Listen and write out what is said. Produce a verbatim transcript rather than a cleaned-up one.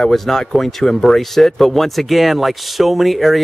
I was not going to embrace it. But once again, like so many areas